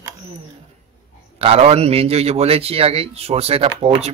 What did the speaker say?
কারণ মেন যে ওই যে বলেছি আগেই, সর্ষেটা পচবে।